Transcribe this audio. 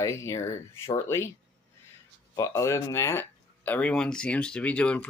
Here shortly. But other than that, everyone seems to be doing